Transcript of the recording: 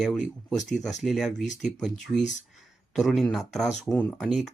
यावेळी उपस्थित असलेल्या 20 ते 25 तरुणींना त्रास होऊन अनेक.